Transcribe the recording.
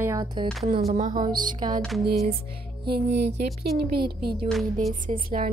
Hayatı kanalıma hoş geldiniz. Yepyeni bir video ile sizlerle.